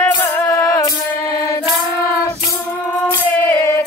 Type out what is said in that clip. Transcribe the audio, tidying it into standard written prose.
मैं जासूं।